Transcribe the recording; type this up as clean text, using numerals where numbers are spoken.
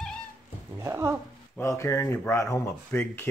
Yeah. Well, Karen, you brought home a big kid.